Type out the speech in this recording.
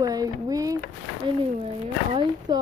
Anyway, I thought.